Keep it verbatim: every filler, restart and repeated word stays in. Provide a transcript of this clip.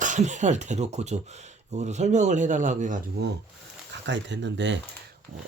카메라를 대놓고 좀 요거를 설명을 해달라고 해가지고 가까이 댔는데 어,